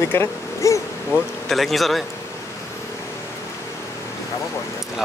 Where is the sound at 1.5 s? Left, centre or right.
Centre.